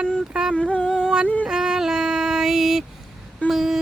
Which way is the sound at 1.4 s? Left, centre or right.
Centre.